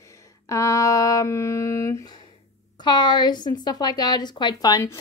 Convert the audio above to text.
Cars and stuff like that is quite fun.